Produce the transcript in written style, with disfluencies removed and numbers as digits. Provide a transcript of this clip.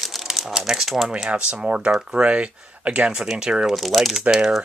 Next one, we have some more dark gray, again for the interior with the legs there.